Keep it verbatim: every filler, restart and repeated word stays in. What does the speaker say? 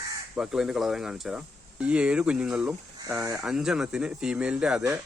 ബാക്കിയുള്ളതിന്റെ colour ഞാൻ കാണിച്ചു തരാം. ഈ ഏഴ് കുഞ്ഞുങ്ങളിലും ആ, അഞ്ചെണ്ണത്തിന് ഫീമെയിലിന്റെ അതേ.